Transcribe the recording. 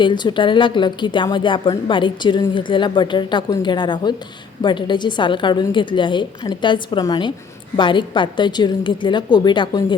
तेल सुटायला लागलं की त्यामध्ये आपण बारीक चिरून घेतलेला बटाटा टाकून घेणार आहोत. बटाट्याची साल काढून घेतली आहे आणि त्याचप्रमाणे बारीक पातळ चिरून घेतलेला कोबी टाकून घेतला.